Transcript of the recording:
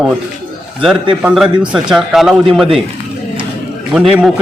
आहोत. जर ते 15 दिवसाच्या कालावधीमध्ये गुन्हे मोकळे.